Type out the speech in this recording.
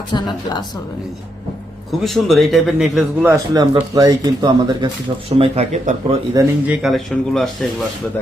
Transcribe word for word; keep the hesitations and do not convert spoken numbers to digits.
আনা প্লাস হবে। এই যে। খুবই সুন্দর এই টাইপের নেকলেস গুলো আসলে আমরা প্রায় কিন্তু আমাদের কাছে সবসময় থাকে। তারপর ইদানিং যে কালেকশন গুলো আসছে, এগুলো আসলে।